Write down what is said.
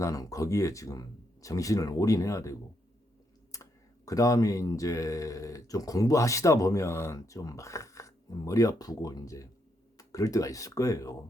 거기에 지금 정신을 올인해야 되고, 그 다음에 이제 좀 공부하시다 보면 좀 막 머리 아프고 이제 그럴 때가 있을 거예요.